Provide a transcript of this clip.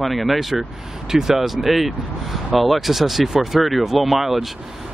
Finding a nicer 2008 Lexus SC430 with low mileage.